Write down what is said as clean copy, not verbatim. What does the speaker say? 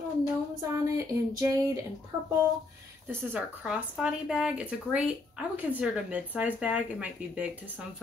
Little gnomes on it in jade and purple. This is our crossbody bag. It's a great, I would consider it a mid-size bag. It might be big to some